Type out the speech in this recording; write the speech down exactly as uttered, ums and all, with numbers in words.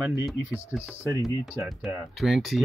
Money if it's selling it at uh, twenty.